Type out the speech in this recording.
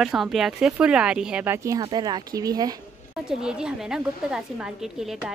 और सोनप्रयाग से फुल आ रही है। बाकी यहाँ पर राखी भी है। और चलिए जी, हमें ना गुप्तकाशी मार्केट के लिए